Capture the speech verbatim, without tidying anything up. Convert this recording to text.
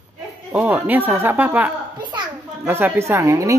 Oh, ini rasa apa, Pak? Pisang. Rasa pisang. Yang ini?